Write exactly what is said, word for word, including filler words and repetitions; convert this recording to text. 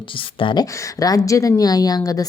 ಸೂಚಿಸುತ್ತಾರೆ. ರಾಜ್ಯದ ನ್ಯಾಯಾಂಗದ.